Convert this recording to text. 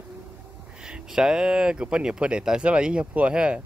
Saib kuv poj niam phua daim tawv xwb los yeej yog phua thiab.